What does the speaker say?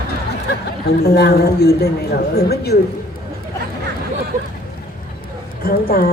ไม่มีร่างแล้วจะยืนได้ไงเหรอ เห็นมันยืน ค้างจ๋า